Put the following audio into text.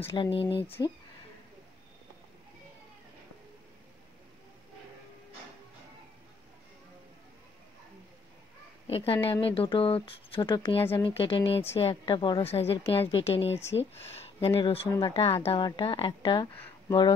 মশলা নিয়ে নিয়েছি। এখানে আমি দুটো ছোট পেঁয়াজ আমি কেটে নিয়েছি, একটা বড় সাইজের পেঁয়াজ বেটে নিয়েছি। এখানে রসুন বাটা, আদা বাটা, একটা বড়